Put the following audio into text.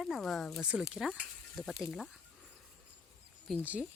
நான் வசூல் வைக்கிறேன். இது பார்த்தீங்களா பிஞ்சு.